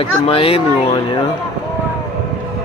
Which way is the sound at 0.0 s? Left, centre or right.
Left.